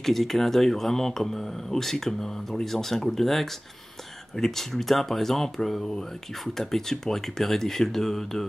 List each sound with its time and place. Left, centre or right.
0.0 s speech: centre